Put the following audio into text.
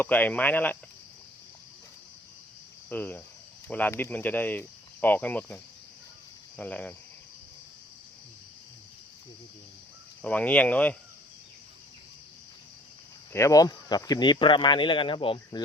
กับไอ้ไม้นั่นแหละ เออ เวลาดิ้นมันจะได้ออกให้หมดนะ นั่นแหละนั่น ระวังเงี้ยงหน่อย โอเคครับผมกับคลิปนี้ประมาณนี้แล้วกันครับผม